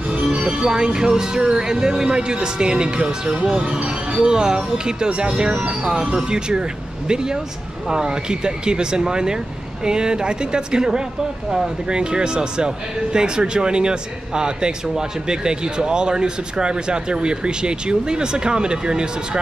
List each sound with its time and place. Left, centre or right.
0.1 s speech: right
7.9 s speech: centre